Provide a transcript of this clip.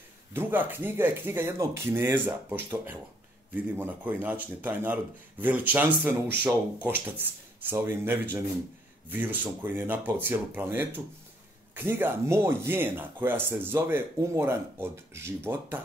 Druga knjiga je knjiga jednog Kineza, pošto, evo, vidimo na koji način je taj narod veličanstveno ušao u koštac sa ovim neviđenim virusom koji je napao cijelu planetu. Knjiga Mo Jena koja se zove Umoran od života.